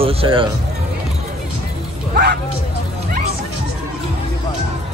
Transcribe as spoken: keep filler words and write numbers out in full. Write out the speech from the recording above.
Sa'yo.